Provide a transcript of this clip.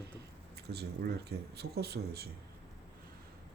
그지? 원래 이렇게 섞었어야지.